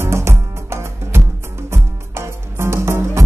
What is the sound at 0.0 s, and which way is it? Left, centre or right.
Music, right.